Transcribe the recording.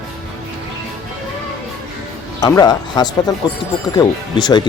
আমরা হাসপাতাল কর্তৃপক্ষকেও বিষয়টি।